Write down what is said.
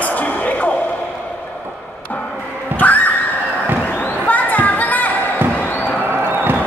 おばあちゃん危ない。